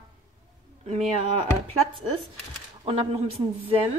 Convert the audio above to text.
Platz ist. Und habe noch ein bisschen Senf.